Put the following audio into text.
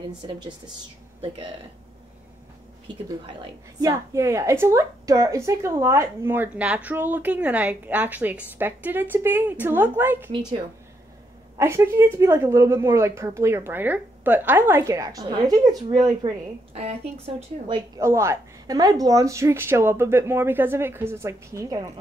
Instead of just a peekaboo highlight. So. Yeah. It's a lot dark. It's like a lot more natural looking than I actually expected it to be, to look like. Me too. I expected it to be like a little bit more like purpley or brighter, but I like it actually. I think it's really pretty. I think so too. Like a lot. And my blonde streaks show up a bit more because of it, because it's like pink. I don't know.